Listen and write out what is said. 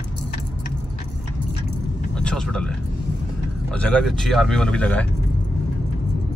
अच्छा हॉस्पिटल है और जगह भी अच्छी है, आर्मी वालों की जगह है।